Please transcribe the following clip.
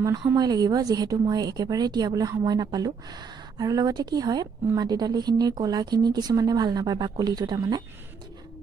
সময় লাগিব, যিহেতু মই একেবাৰে তিয়াবলৈ সময় নাপালোঁ। আৰু লগতে কি হয়, মাটি দালিখিনিৰ ক'লাখিনি কিছুমানে ভাল নাপায়, বাকলিটো তাৰমানে।